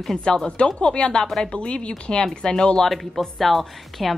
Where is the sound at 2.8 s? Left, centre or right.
Centre.